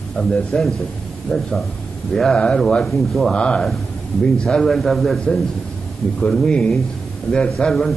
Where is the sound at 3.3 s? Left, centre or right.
Centre.